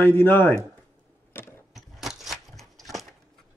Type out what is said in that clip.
99.